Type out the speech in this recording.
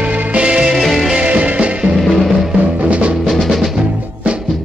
(no speech)